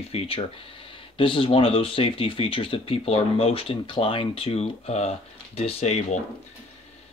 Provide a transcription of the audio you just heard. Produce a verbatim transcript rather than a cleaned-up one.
Feature. This is one of those safety features that people are most inclined to uh, disable.